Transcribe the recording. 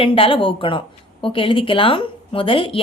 2ஆல் வகுக்கணும். Okay, எழுதிக்கலாம். முதல்.